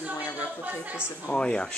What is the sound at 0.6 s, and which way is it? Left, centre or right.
Speech, right.